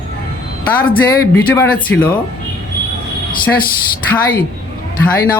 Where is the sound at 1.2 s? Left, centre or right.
Centre.